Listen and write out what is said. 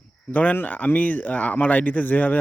ধরেন আমি আমার আইডিতে যেভাবে।